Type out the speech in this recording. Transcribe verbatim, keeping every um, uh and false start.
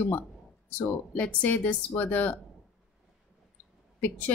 Tumor. So let's say this were the picture.